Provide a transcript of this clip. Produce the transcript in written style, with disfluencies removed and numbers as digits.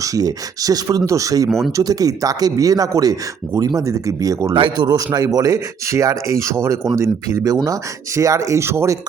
শেষ পর্যন্ত সেই মঞ্চ থেকেই তাকে বিয়ে না করে গরিমা দিদিকে বিয়ে করল। তাই তো রোশনাই বলে সে আর এই শহরে কোনোদিন ফিরবেও না, সে আর এই শহরে।